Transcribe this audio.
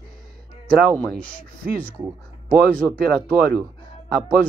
Traumas físico pós-operatório. Após